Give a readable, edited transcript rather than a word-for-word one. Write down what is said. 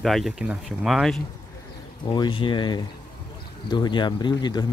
Aqui na filmagem. Hoje é 2 de abril de